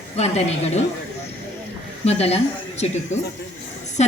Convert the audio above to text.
ವಂದನೆಗಳು. ಮೊದಲ ಚುಟುಕು.